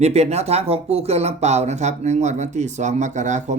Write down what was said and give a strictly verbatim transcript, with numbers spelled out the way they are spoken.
นี่เป็นแนวทางของปู่เครื่องลำเปล่านะครับ ในงวดวันที่ สอง มกราคม